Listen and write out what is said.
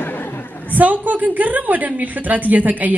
ሰው እኮ ግን ግርም ወደሚል ፍጥረት እየተቀየረ።